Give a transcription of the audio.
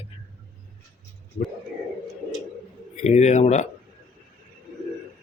ഇനി നമ്മുടെ.